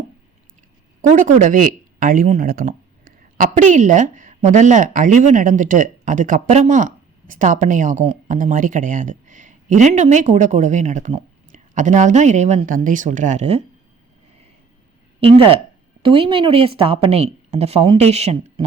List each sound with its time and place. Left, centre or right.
1.0 s a woman's voice: right
15.2 s a woman's voice: right